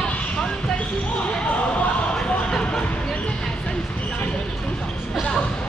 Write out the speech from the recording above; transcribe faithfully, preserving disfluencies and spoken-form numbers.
房子在新今天的你要再买三级，然后就动手。